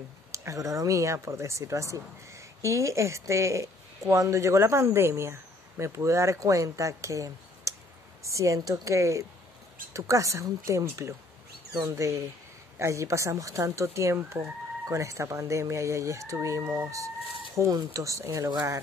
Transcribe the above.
agronomía, por decirlo así. Y cuando llegó la pandemia, me pude dar cuenta que siento que tu casa es un templo donde allí pasamos tanto tiempo con esta pandemia y allí estuvimos juntos en el hogar.